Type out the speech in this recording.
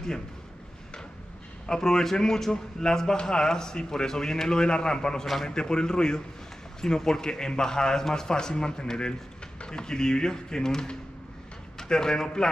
Tiempo. Aprovechen mucho las bajadas y por eso viene lo de la rampa, no solamente por el ruido, sino porque en bajada es más fácil mantener el equilibrio que en un terreno plano.